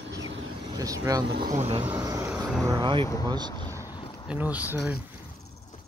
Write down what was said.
Just round the corner from where I was, and also.